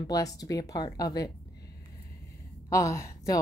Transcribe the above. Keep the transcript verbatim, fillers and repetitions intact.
Blessed to be a part of it. Uh, though.